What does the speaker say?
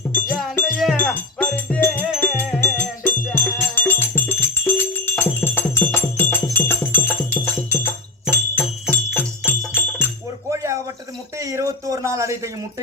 என் அன்னையே வருந்தேன். ஒரு கோழி ஆகப்பட்டது முட்டை 21 நாள் அடைத்தீங்க. முட்டை.